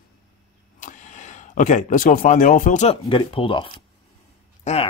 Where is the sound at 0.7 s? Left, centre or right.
Left.